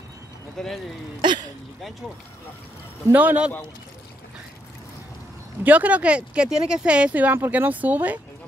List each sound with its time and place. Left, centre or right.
0.6 s speech: centre
1.2 s speech: right
3.1 s speech: right
5.6 s speech: centre